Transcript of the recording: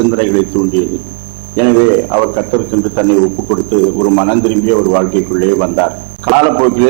சிந்தனைகளை தூண்டியது. எனவே அவர் கர்த்தருக்கென்று தன்னை ஒப்புக் கொடுத்து ஒரு மனம் திரும்பிய ஒரு வாழ்க்கைக்குள்ளே வந்தார். காலப்போக்கிலே.